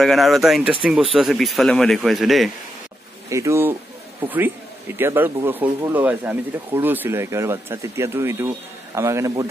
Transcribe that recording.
কাৰণে আৰু এটা ইণ্টাৰেষ্টিং বস্তু আছে পিছফালে, মই দেখুৱাইছো দেই। এইটো পুখুৰী এতিয়া বাৰু বহুত সৰু সৰু লগা আছে। আমি যেতিয়া সৰু আছিলো, একেবাৰে বাচ্ছা, তেতিয়াতো এইটো আমাৰ কাৰণে বহুত।